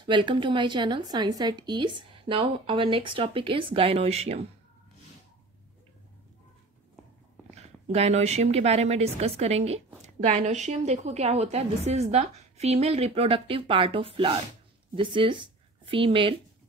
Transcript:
Welcome to my channel Science at Ease. Now our next topic is gynoecium. Gynoecium के बारे में discuss करेंगे। Gynoecium देखो क्या होता है। This is the female reproductive part of flower. This is female